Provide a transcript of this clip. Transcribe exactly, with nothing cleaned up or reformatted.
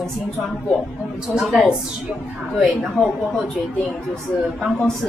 新装过，嗯，重新再使用它。对，然后过后决定就是办公室。